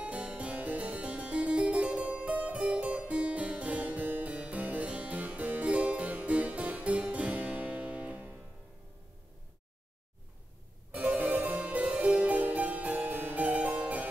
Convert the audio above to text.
(no speech)